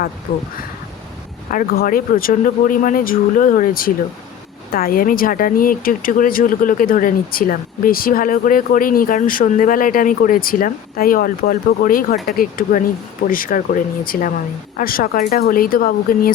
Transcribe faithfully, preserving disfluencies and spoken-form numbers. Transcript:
পাতবো। আর ঘরে প্রচণ্ড পরিমাণে ঝুলও ধরেছিল, তাই আমি ঝাঁটা নিয়ে একটু একটু করে ঝুলগুলোকে ধরে নিচ্ছিলাম। বেশি ভালো করে করিনি, কারণ সন্ধেবেলা এটা আমি করেছিলাম, তাই অল্প অল্প করেই ঘরটাকে একটুখানি পরিষ্কার করে নিয়েছিলাম আমি। আর সকালটা হলেই তো বাবুকে নিয়ে।